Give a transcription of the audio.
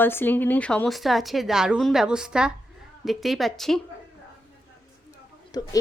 Ceiling টিলিং সমস্ত আছে, দারুণ ব্যবস্থা দেখতেই পাচ্ছি। তো।